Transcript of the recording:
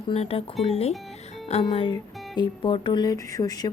ঢাকনাটা খুললেই আমার এই পটলের সর্ষে।